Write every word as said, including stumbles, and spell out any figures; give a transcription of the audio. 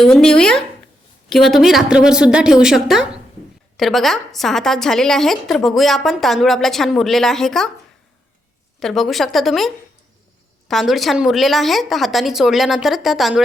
ठेवून देऊया किंवा तुम्ही रात्रभरसुद्धा ठेवू शकता. तर बघा, सहा तास झालेले आहेत. तर बघूया आपण तांदूळ आपला छान मुरलेला आहे का. तर बघू शकता तुम्ही, तांदूळ छान मुरलेला आहे. तर हाताने चोळल्यानंतर त्या तांदूळ.